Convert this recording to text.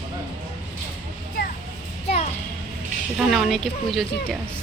এখানে অনেকে পুজো দিতে আসে।